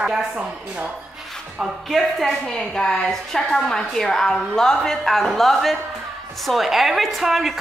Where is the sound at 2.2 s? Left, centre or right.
Centre.